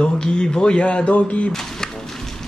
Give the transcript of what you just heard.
ドギボヤドギ。